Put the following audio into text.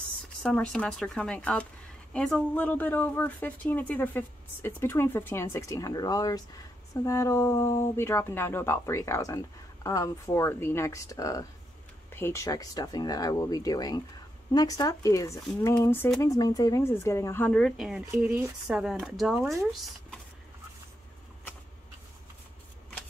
Summer semester coming up is a little bit over 15. It's either it's between $1,500 and $1,600. So that'll be dropping down to about $3,000 for the next paycheck stuffing that I will be doing. Next up is Main Savings. Main Savings is getting $187.